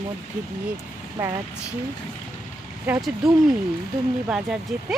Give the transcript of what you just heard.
মধ্যে দিয়ে বেড়াচ্ছি। এটা হচ্ছে দুমনি বাজার যেতে।